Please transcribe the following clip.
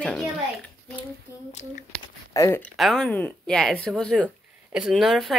Make it like ding, ding, ding. I don't. Yeah, it's supposed to. It's notify.